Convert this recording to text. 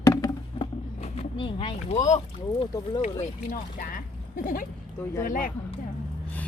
นี่ไงโว้ โอ้ตัวเบลอเลย พี่น้องจ๋า ตัวใหญ่ ตัวแรกของเจ้า